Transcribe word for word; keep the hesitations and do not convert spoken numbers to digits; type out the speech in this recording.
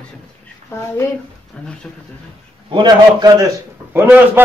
Hayır. Bu nə hoqqadır? Bunu öz.